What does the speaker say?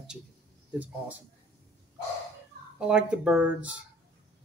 Chicken. It's awesome. I like the birds.